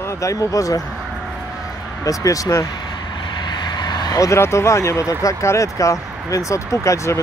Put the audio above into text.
No, daj mu Boże bezpieczne odratowanie, bo to karetka, więc odpukać, żeby